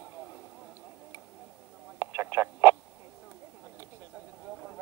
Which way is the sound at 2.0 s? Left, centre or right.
Right.